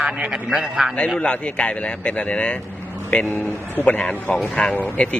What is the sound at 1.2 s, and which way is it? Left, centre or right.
Speech, centre.